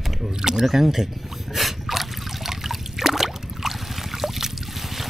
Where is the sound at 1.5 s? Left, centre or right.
Centre.